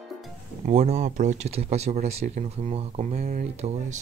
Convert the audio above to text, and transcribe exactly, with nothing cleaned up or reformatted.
Bueno, aprovecho este espacio para decir que nos fuimos a comer y todo eso.